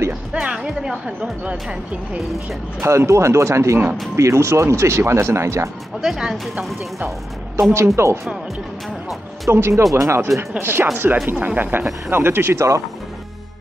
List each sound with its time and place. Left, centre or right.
0.4 s a woman's voice: centre
2.8 s speech: right
5.9 s a woman's voice: centre
7.7 s speech: right
9.5 s speech: right
10.6 s speech: right
11.2 s speech: right